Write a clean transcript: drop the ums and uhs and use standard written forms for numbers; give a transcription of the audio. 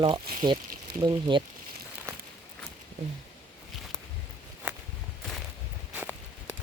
เลาะเห็ด เบิ่งเห็ด